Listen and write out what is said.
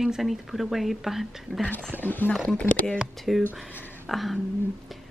Things I need to put away, but that's nothing compared to